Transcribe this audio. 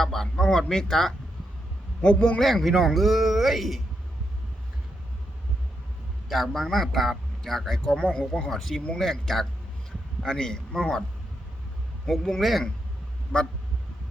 บาดมาฮอดเมกา 6 โมงแลงพี่น้องเอ้ย จากบางนาตราด จากไอ้ กม. 6 มาฮอด 4 โมงแลง จากอันนี้มาฮอด 6 โมงแลง บัด